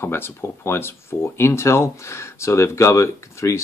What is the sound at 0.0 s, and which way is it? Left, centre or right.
Speech, left.